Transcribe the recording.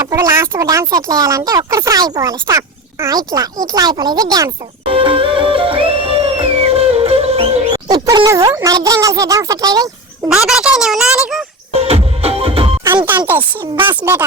అప్పుడు last dance ఎట్లా వేయాలంటే ఒక్కసారి అయిపోవాలి. స్టాప్. ఇట్లా ఇట్లా అయిపోవాలి. ఇది డాన్స్. ఇప్పుడు నువ్వు మన ఇద్దరం కలిసి చేద్దాం. ఒకసారి ట్రై చేయి. భయపడకే, నేను ఉన్నా నీకు. అంతే అంతే, బస్ బేటా.